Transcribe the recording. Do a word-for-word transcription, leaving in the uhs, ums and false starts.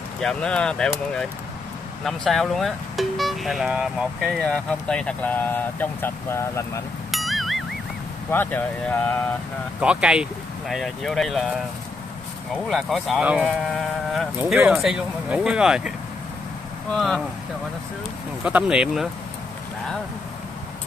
Dòm nó đẹp không mọi người, năm sao luôn á. Đây là một cái homestay thật là trong sạch và lành mạnh. Quá trời à, cỏ cây này vô đây là ngủ là khỏi sợ. Đâu. Ngủ thiếu oxy luôn mọi người. Ngủ cái rồi. Wow, trời ơi nó sướng. Có tấm niệm nữa. Đã.